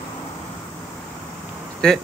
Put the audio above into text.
で、